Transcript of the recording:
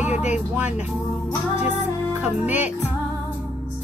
Your day one. Just commit.